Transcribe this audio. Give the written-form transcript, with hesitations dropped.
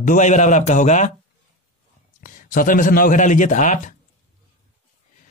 2y बराबर आपका होगा 17 में से 9 घटा लीजिए तो 8।